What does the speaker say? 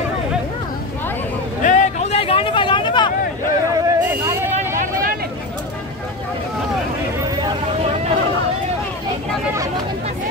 ඒ කවුද ඒ ගහන්න එපා ගහන්න එපා. ගහන්න ගහන්න ගහන්න.